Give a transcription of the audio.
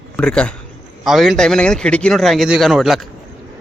ನೋಡ್ರಿಕ, ಅವಾಗಿನ ಟೈಮಿನಾಗ ಕಿಟಕಿ ನೋಡ್ರಿ ಹಂಗಿದ್ವಿ ಈಗ ನೋಡ್ಲಕ್.